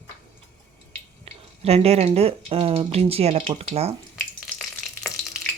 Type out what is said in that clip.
ரெண்டே ரெண்டு பிரிஞ்சி இலை போட்டுக்கலாம்.